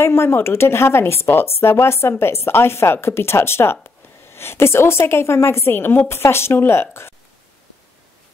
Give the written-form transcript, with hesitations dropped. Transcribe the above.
Though my model didn't have any spots, there were some bits that I felt could be touched up. This also gave my magazine a more professional look.